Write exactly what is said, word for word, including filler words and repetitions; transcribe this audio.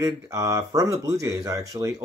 Uh, from the Blue Jays, actually.